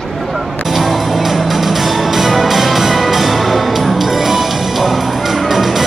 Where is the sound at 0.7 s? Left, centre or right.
Centre.